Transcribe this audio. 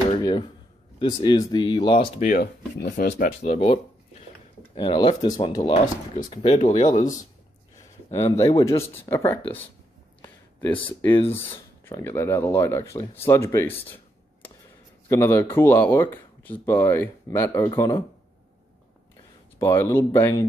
Review. This is the last beer from the first batch that I bought, and I left this one to last because compared to all the others, they were just a practice. This is, try and get that out of the light actually, Sludgebeast. It's got another cool artwork, which is by Matt O'Connor. It's by Little Bang